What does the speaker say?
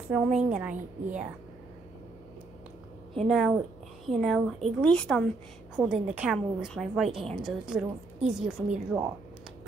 Filming, and yeah. You know, at least I'm holding the camera with my right hand, so it's a little easier for me to draw.